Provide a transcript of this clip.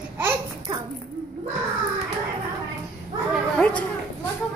It's come. Rachel. Look over.